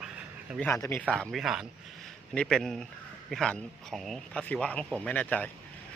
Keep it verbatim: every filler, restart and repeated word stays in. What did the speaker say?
วิหารจะมีสามวิหาร อันนี้เป็นวิหารของพระศิวะมั้งผมไม่แน่ใจ